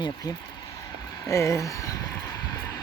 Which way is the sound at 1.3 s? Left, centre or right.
Left.